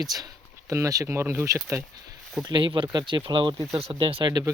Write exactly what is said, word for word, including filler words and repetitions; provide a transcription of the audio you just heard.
तणनाशक मारून घेऊ शकताय. कुठल्याही प्रकारचे फळावरती तर सध्या साईड इफेक्ट.